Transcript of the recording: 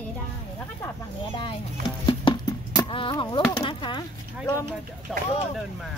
นี้ได้ แล้วก็จอดฝั่งนี้ได้ค่ะ ของลูกนะคะ รวม จอดรถเดินมา